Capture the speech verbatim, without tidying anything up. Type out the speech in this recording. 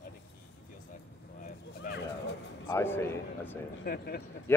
I think he, he feels like I abandoned Yeah, I see, I see.